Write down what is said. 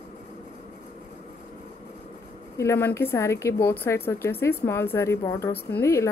ఇలా మనకి శారీకి బోత్ సైడ్స్ వచ్చేసి స్మాల్ శారీ బార్డర్ వస్తుంది. ఇలా.